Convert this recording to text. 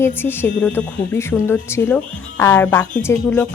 সেগুলো তো খুবই সুন্দর ছিল, আর বাকি যেগুলো।